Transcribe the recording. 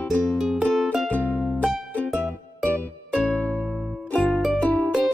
(no speech)